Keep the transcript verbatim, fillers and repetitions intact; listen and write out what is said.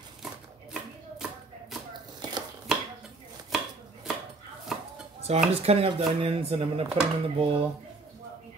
So I'm just cutting up the onions and I'm gonna put them in the bowl.